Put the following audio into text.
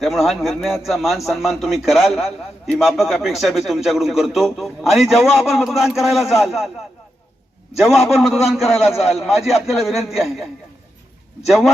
त्यामुळे हा निर्णयाचा मान सन्मान तुम्ही कराल ही माफक अपेक्षा मी तुमच्याकडून करतो. आणि जेव्हा आपण मतदान करायला जाल, माझी आपल्याला विनंती आहे, जेव्हा.